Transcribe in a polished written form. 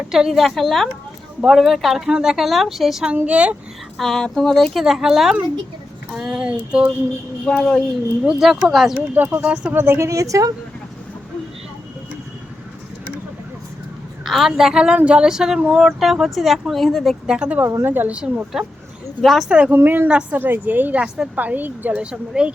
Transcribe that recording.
Factory দেখালাম, বরফের কারখানা দেখালাম, সেই সঙ্গে তোমাদেরকে দেখালাম তো ওই রুদ্রাক্ষ গাছ তোমরা দেখে নিয়েছো। আর দেখালাম জলেশ্বরের মোড়টা হচ্ছে, দেখো এখানে দেখাতে পারবো না জলেশ্বর মোড়টা। রাস্তা দেখো, মেন রাস্তাটা এই যে, এই রাস্তার পাড়েই জলেশ্বর মোড়। এই।